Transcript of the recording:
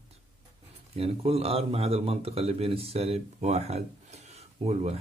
يعني كل R ما عدا المنطقة اللي بين السالب 1 والواحد.